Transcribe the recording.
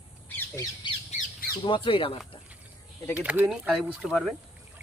এই শুধুমাত্র এই রানারটা, এটাকে ধুয়ে নিই, তাহলে বুঝতে পারবেন।